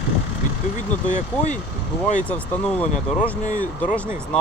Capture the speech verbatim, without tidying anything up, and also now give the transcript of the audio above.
Відповідно до якої відбувається встановлення дорожньої, дорожніх знаків.